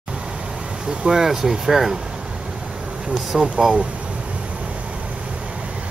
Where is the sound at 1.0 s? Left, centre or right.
Centre.